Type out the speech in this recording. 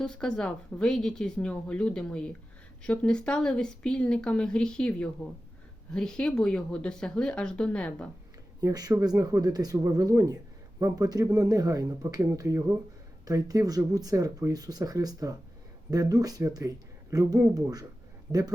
Ісус сказав: "Вийдіть із нього, люди мої, щоб не стали ви спільниками гріхів його. Гріхи бо його досягли аж до неба". Якщо ви знаходитесь у Вавилоні, вам потрібно негайно покинути його та йти в живу церкву Ісуса Христа, де Дух Святий, любов Божа, де